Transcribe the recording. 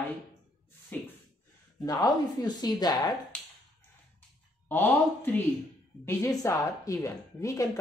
6. Now if you see that all three digits are even, we can